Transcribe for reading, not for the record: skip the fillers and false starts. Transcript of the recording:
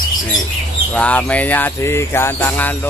Nih, ramenya di Gantangan.